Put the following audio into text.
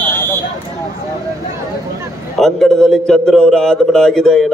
ಅಂಗಣದಲ್ಲಿ ಚಂದ್ರು ಅವರ ಆಗಮನ ಆಗಿದೆ.